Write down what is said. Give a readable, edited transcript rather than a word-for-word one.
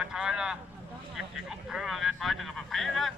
Tyler gibt die Gruppenführerin weitere Befehle.